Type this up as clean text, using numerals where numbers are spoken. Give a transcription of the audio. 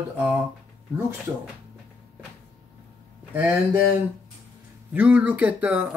Luxor. And then you look at the